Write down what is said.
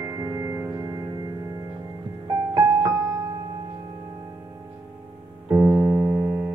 (no speech)